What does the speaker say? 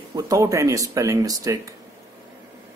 Without any spelling mistake.